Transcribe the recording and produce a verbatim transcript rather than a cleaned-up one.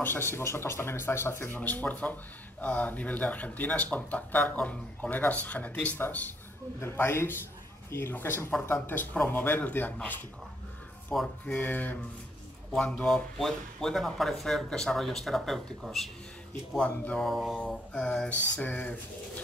No sé si vosotros también estáis haciendo un esfuerzo a nivel de Argentina, es contactar con colegas genetistas del país, y lo que es importante es promover el diagnóstico, porque cuando puedan aparecer desarrollos terapéuticos y cuando eh, se